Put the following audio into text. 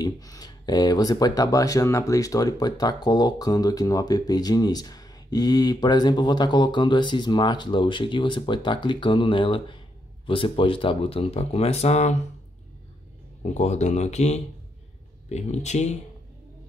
Você pode estar baixando na Play Store e pode estar colocando aqui no app de início. E, por exemplo, eu vou estar colocando essa Smart Launch aqui, você pode estar clicando nela, você pode estar botando para começar, concordando aqui, permitir.